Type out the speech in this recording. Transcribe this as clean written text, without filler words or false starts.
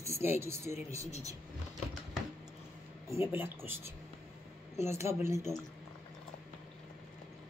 Стесняетесь, все время сидите. У меня болят кости. У нас два больных дома.